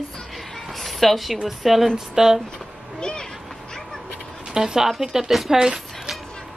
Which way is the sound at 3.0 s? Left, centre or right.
Centre.